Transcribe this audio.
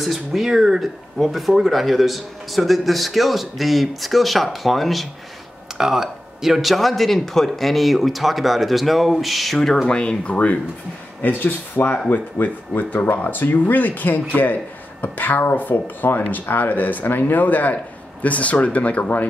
This weird, well, before we go down here, there's, so the Skillshot plunge, you know, John didn't put any, we talk about it, there's no shooter lane groove. And it's just flat with the rod. So you really can't get a powerful plunge out of this. And I know that this has sort of been like a running